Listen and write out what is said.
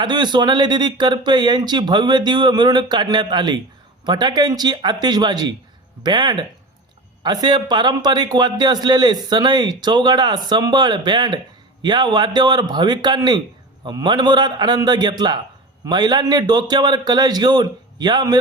साध्वी सोनाली दिदी करपे यांची भव्य दिव्य मिरवणूक काढण्यात आली. फटाक्यांची आतिषबाजी, बँड असे पारंपरिक वाद्य असलेले सनई, चौघडा, संबळ, बँड या वाद्यावर भाविकांनी मनमुराद आनंद घेतला. महिलांनी डोक्यावर कलश घेऊन या.